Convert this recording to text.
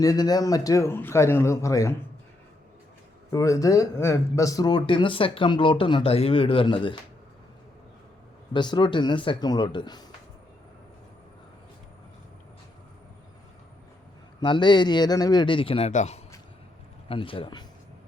ഇനി ഇതിന്റെ മറ്റ് കാര്യങ്ങൾ പറയാം. ഇത് ബസ് റൂട്ടിൽ നിന്ന് സെക്കൻഡ് പ്ലോട്ടാണ് കേട്ടോ ഈ വീട് വരുന്നത്. ബസ് റൂട്ടിൽ നിന്ന് സെക്കൻഡ് പ്ലോട്ട്. നല്ല ഏരിയയിലാണ് വീട് ഇരിക്കണത് കേട്ടോ. കാണിച്ചു തരാം.